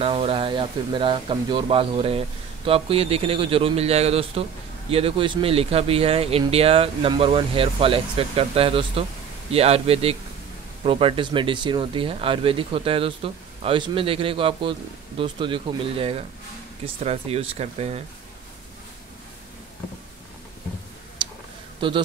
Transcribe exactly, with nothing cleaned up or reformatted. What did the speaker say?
हो रहा है या फिर मेरा कमज़ोर बाल हो रहे हैं, तो आपको ये देखने को ज़रूर मिल जाएगा दोस्तों। ये देखो इसमें लिखा भी है India number one hair fall expect करता है दोस्तों। ये आयुर्वेदिक प्रॉपर्टीज़ मेडिसिन होती है, आयुर्वेदिक होता है दोस्तों। और इसमें देखने को आपको दोस्तों देखो मिल जाएगा किस तरह से यूज करते हैं। तो दोस्तों।